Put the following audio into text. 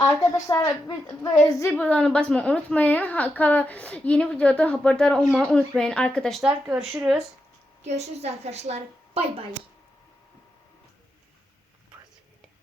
Arkadaşlar, zil butonuna basmayı unutmayın. Yeni videoda haberdar olmayı unutmayın arkadaşlar. Görüşürüz. Görüşürüz arkadaşlar. Bay bay.